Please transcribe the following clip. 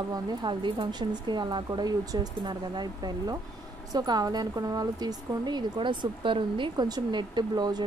బాగుంది. హల్దీ ఫంక్షన్స్కి అలా కూడా యూజ్ చేస్తున్నారు కదా ఇప్పుడు ఎల్లో. సో కావాలి అనుకున్న వాళ్ళు తీసుకోండి. ఇది కూడా సూపర్ ఉంది. కొంచెం నెట్ బ్లౌజ్.